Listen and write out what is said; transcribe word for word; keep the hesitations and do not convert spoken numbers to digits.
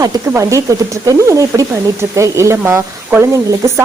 பாட்டுக்கு வண்டியை கட்டிட்டு இருக்க, நீ என்ன இப்படி பண்ணிட்டு இருக்க? இல்லம்மா, குழந்தைங்களுக்கு.